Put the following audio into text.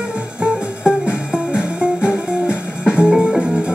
(no speech)